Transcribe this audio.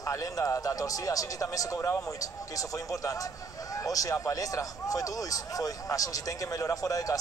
Além da torcida, a gente também se cobrava muito, que isso foi importante. Hoje a palestra foi tudo isso, foi a gente tem que melhorar fora de casa.